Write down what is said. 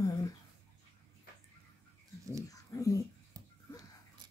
Three.